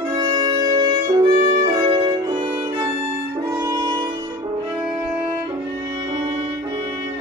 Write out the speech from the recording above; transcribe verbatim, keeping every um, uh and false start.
(no speech)